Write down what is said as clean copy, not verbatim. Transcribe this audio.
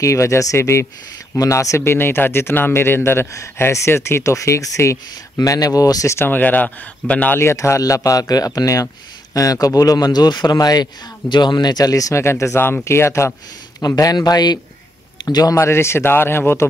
की वजह से भी मुनासिब भी नहीं था। जितना मेरे अंदर हैसियत थी, तौफीक थी, मैंने वो सिस्टम वगैरह बना लिया था। अल्लाह पाक अपने कबूल व मंजूर फरमाए जो हमने चालीसवें का इंतज़ाम किया था। बहन भाई जो हमारे रिश्तेदार हैं वो तो।